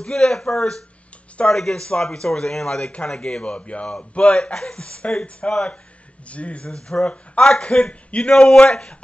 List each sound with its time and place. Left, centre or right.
0.0 s a man's voice: centre
2.9 s a man's voice: left